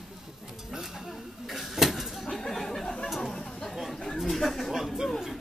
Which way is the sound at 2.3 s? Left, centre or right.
Centre.